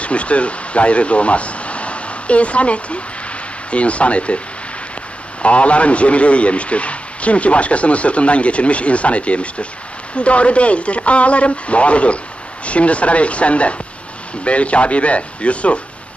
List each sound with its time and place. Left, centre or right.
0.0 s a man's voice: left
5.4 s a man's voice: left